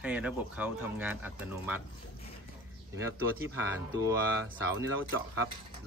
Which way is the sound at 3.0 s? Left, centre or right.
Centre.